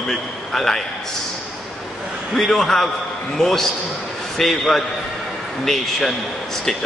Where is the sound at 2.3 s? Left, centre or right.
Centre.